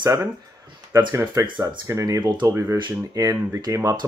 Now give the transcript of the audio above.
7. That's going to fix that. It's going to enable Dolby Vision in the GameOptim